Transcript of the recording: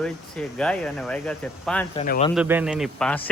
છે ગાય અને વાગ્યા છે 5 અને વંદુબેન એની પાસે.